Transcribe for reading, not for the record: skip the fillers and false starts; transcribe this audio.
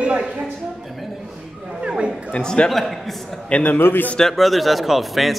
Like ketchup? And mayonnaise. There we go. In the movie Step Brothers, that's called fancy.